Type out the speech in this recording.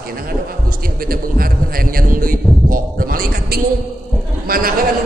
Ngadoa, "Gusti, abdi teh beungharkeun, hayang nyandung deui." Kok da malaikat bingung. Mana heula nu.